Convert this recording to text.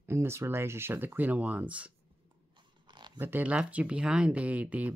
In this relationship, the Queen of Wands. But they left you behind. They